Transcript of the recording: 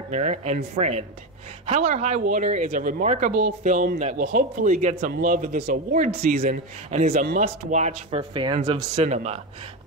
And friend. Hell or High Water is a remarkable film that will hopefully get some love this award season and is a must-watch for fans of cinema.